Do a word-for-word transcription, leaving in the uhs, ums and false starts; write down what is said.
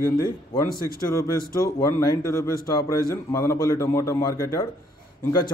One sixty rupees to one ninety rupees top price in Madanapalle tomato market yard. ఇంకా.